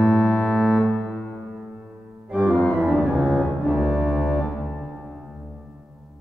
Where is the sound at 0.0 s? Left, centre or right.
Centre.